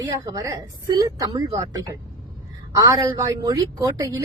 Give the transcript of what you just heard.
வழியாக வர சில தமிழ் வார்த்தைகள். ஆரல்வாய் மொழி கோட்டையிலே.